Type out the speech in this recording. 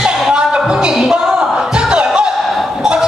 แต่งงานกับผู้หญิงบ้าถ้าเกิดว่าคน